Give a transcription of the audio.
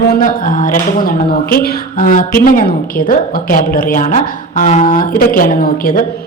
രണ്ട് മൂന്നെണ്ണം നോക്കി. പിന്നെ ഞാൻ നോക്കിയത് വൊക്കാബുലറിയാണ്. ഇതൊക്കെയാണ് നോക്കിയത്.